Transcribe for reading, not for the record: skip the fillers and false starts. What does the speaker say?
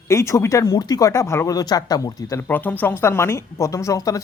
এই ছবিটার মূর্তি কয়টা? ভালো করে চারটা মূর্তি। তাহলে প্রথম সংস্থান মানে প্রথম সংস্থান হচ্ছে।